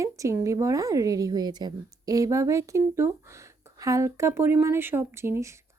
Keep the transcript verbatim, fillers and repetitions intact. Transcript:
চিংড়ি বড়া রেডি হয়ে যাবে। এইভাবে কিন্তু হালকা পরিমাণে সব জিনিস।